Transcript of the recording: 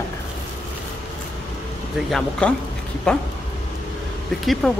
The yarmulke, the kippah. The kippah.